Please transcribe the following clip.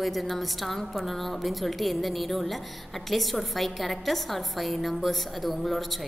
இது நம்ம ஸ்ட்ராங் பண்ணணும் அப்படின்னு சொல்லிட்டு எந்த நீடும் இல்லை. அட்லீஸ்ட் ஒரு 5 characters R 5 numbers, அது உங்களோட சாய்ஸ்.